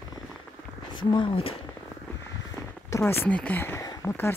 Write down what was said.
Сма вот троснике. Макар.